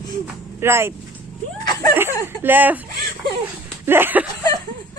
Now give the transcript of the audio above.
Right. Left. Left.